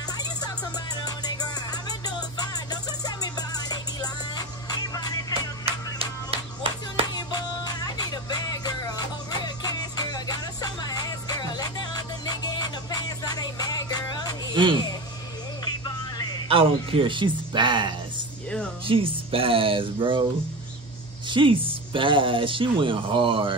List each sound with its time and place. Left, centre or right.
1.0 s music: centre
5.7 s music: centre
7.2 s music: centre
14.5 s a sound: centre
15.8 s music: centre
16.4 s speech: centre
21.3 s speech: centre